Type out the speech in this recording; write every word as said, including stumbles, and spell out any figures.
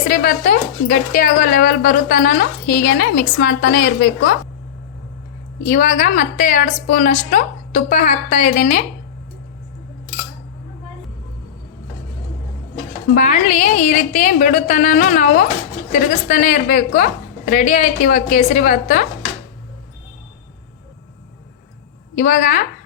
ಕೇಸರಿ ಬಾತು ಗಟ್ಟಿ ಆಗೋ ಲೆವೆಲ್ ಬರುತ್ತನೂ ಹೀಗೇನೆ ಮಿಕ್ಸ್ ಮಾಡ್ತಾನೆ ಇರಬೇಕು. ಇವಾಗ ಮತ್ತೆ ಎರಡು ಸ್ಪೂನಷ್ಟು ತುಪ್ಪ ಹಾಕ್ತಾ ಇದ್ದೀನಿ. ಬಾಣಲಿ ಈ ರೀತಿ ಬಿಡುತ್ತನೂ ನಾವು ತಿರುಗಿಸ್ತಾನೆ ಇರಬೇಕು. ರೆಡಿ ಆಯ್ತು ಇವಾಗ ಕೇಸರಿ ಬಾತು. ಇವಾಗ.